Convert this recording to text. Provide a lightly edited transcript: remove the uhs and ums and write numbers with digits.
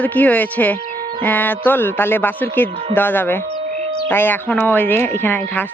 কি হয়েছে তোল, তাহলে বাছুরকে দেওয়া যাবে। তাই এখনও ওই যে এখানে ঘাস।